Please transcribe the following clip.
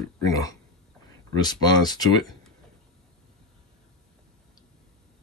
responds to it.